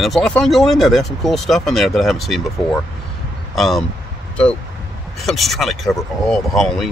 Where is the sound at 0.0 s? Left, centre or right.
Centre.